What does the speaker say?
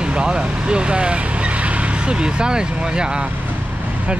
不着的，只有在4比3的情况下啊，它。